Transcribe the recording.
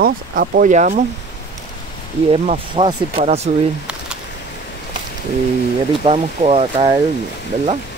Nos apoyamos y es más fácil para subir y evitamos caer, ¿verdad?